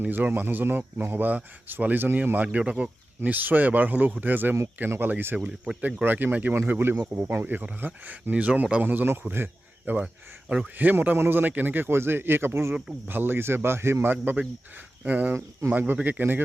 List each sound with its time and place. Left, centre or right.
0.0 s speech: right